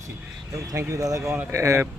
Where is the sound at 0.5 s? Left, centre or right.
Right.